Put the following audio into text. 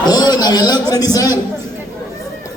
ಓ, ನಾವೆಲ್ಲ ready sir.